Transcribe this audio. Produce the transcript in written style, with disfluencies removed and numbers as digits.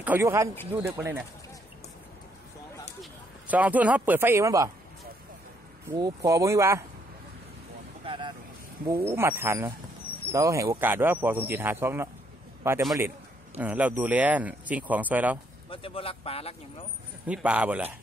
เขาอยู่คันอยู่ดึกปานใดเนี่ย 2 ทุ่ม เขาเปิดไฟเองมันบ่ โอ้ พอบ่มีวะ บู มาทันเนาะ เราให้โอกาสว่าพอสมจิตหาทองเนาะ ว่าแต่มาเล่น เออ เราดูแลสิ่งของซอยเรา มันจะบ่ลักปลาลักหยังเรา มีปลาบ่ล่ะ